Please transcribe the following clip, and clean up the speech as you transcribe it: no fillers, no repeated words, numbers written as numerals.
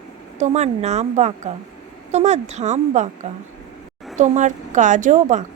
তোমার নাম বাঁকা, তোমার ধাম বাঁকা, তোমার কাজও বাঁকা।